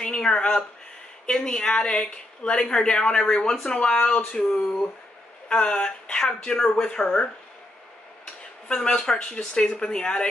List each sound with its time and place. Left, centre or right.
0.0 s a woman's voice: centre
8.6 s speech: centre